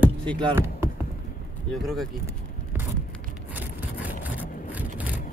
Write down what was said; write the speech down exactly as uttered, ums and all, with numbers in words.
Sí, claro. Yo creo que aquí.